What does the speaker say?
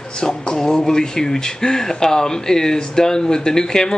So globally huge, is done with the new camera.